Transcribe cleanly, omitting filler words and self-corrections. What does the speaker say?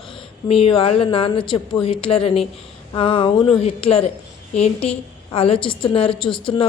మీ వాళ్ళ నాన్న చెప్పు హిట్లర్ అని. అవును హిట్లర్. ఏంటి ఆలోచిస్తున్నారు? చూస్తున్నా.